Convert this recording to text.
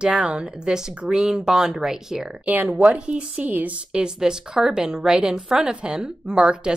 down this green bond right here. And what he sees is this carbon right in front of him, marked as